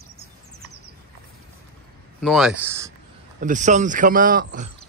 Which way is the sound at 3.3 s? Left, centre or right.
Centre.